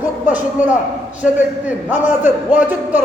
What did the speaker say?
খুতবা শুনল না, সে ব্যক্তি নামাজের ওয়াজিব।